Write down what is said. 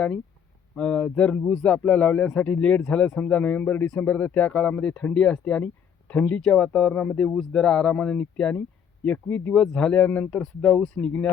आणि जर ऊस आपला लावण्यासाठी लेट झालं समजा नोव्हेंबर डिसेंबर, तर त्या काळामध्ये थंडी असते आणि थंडीच्या वातावरणामध्ये ऊस जरा आरामाने निघते आणि 21 दिवस झाल्यानंतरसुद्धा ऊस निघण्या.